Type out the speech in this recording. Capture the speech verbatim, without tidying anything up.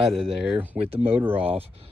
Out of there with the motor off.